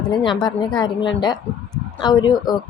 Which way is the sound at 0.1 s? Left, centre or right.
Centre.